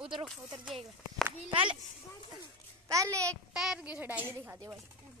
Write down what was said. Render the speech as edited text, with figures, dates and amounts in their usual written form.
उतरो, उतर जाएगा। पहले एक टायर की चढ़ाई दिखा दे भाई।